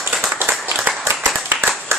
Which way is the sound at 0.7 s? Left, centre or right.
Right.